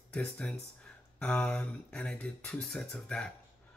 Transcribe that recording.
distance, and I did 2 sets of that.